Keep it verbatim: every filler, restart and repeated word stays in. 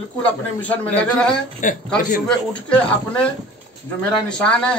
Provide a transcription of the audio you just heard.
बिल्कुल अपने मिशन में लगे रहे। कल सुबह उठ के अपने जो मेरा निशान है।